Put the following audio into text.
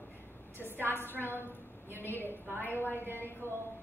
Testosterone, you need it bioidentical.